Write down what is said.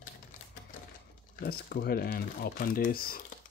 Let's go ahead and open this.